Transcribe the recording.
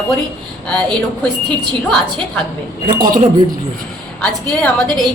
বরাবরই এই লক্ষ্য স্থির ছিল, আছে, থাকবে। এটা কতটা বেড রয়েছে? আজকে আমাদের এই